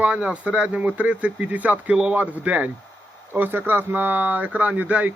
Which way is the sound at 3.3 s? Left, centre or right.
Right.